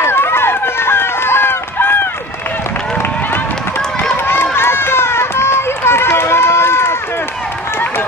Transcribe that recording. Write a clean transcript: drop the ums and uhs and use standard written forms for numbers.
Let's go, Emma, you got this.